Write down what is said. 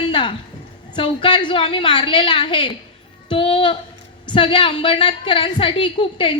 चौकार जो आम्ही मारलेला आहे तो सगळ्या अंबरनाथकरांसाठी खूप टेन्शन.